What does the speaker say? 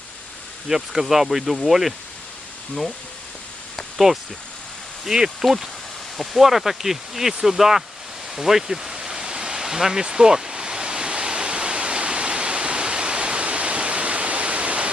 Я б сказав би, й доволі, ну, товсті. І тут опори такі, і сюди вихід на місток.